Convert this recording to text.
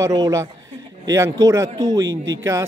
Parola e ancora tu indica.